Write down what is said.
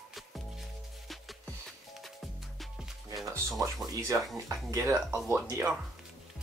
Again, that's so much more easier. I can get it a lot neater.